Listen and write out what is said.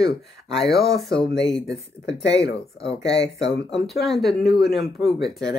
I also made the potatoes, okay? So I'm trying to new and improve it today.